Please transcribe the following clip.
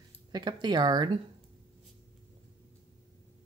Pick up the yard.